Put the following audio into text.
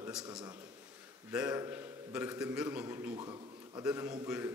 Де сказати, де берегти мирного духа, а де немов би.